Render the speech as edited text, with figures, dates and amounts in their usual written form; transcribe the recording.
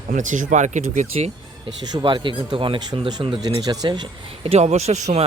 আমরা শিশু পার্কে ঢুকেছি। এই শিশু পার্কে কিন্তু অনেক সুন্দর সুন্দর জিনিস আছে। এটি অবসর সময়।